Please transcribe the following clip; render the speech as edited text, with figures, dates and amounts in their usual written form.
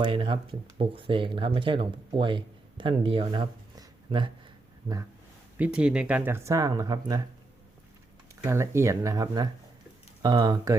ยนะครับปลุกเสกนะครับ ไม่ใช่หลวงพ่อกวยท่านเดียวนะครับ นะ พิธีในการจัดสร้างนะครับนะ รายละเอียดนะครับนะ เกิด